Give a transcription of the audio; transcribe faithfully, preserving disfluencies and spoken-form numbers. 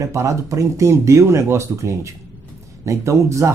Preparado para entender o negócio do cliente, né? Então o desafio